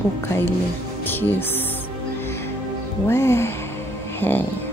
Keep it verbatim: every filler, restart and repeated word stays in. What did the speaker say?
Ile kiss. We.